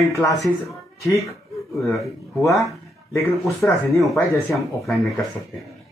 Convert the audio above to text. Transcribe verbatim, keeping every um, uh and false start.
Classes ठीक हुआ, लेकिन उस तरह से नहीं हो पाए जैसे हम ऑफलाइन में कर सकते हैं।